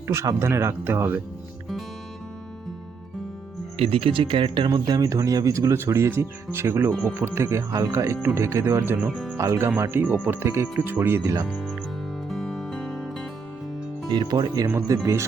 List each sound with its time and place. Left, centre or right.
0.1 s speech: right
4.1 s speech: right
4.7 s speech: right
8.8 s speech: right
9.0 s speech: centre
9.4 s speech: right
11.2 s speech: right
12.3 s music: centre
14.1 s speech: right
15.0 s speech: right